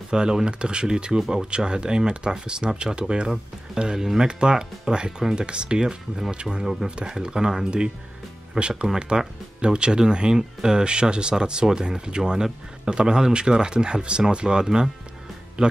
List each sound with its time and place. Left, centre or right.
0.1 s speech: centre
8.8 s speech: centre
9.6 s speech: right